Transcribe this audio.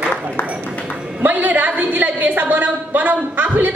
मैले राजनीतिलाई पेसा बनाउ आफूले।